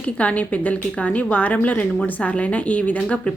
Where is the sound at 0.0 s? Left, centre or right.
Centre.